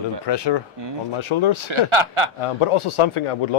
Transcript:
Little pressure on my shoulders, but also something I would love.